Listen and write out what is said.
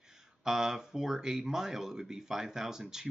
For a mile, it would be 5,200.